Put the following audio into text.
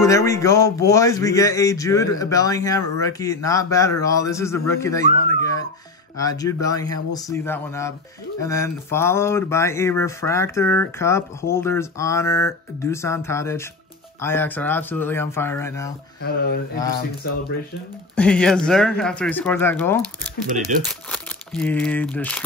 There we go, boys. We get a Jude Bellingham rookie. Not bad at all. This is the rookie that you want to get. Jude Bellingham. We'll sleeve that one up. And then followed by a Refractor Cup Holders Honor, Dusan Tadic. Ajax are absolutely on fire right now. Had an interesting celebration. Yes, sir. After he scored that goal. What did he do? He destroyed.